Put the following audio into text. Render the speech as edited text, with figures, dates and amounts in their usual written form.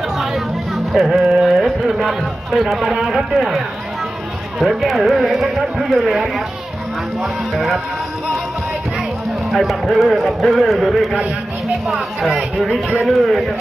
โอ้โห ผู้นำไม่ธรรมดาครับเนี่ย หัวแก้วหัวแหวนของท่านผู้ใหญ่แหลม นะครับ ไอ้บักโคโลกับโคโลอยู่ด้วยกัน พี่วิเชียรนี่